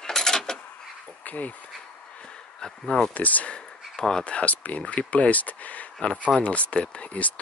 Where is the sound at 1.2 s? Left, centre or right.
Left.